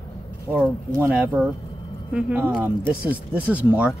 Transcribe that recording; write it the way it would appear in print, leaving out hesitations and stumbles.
Or whenever. This is Mark.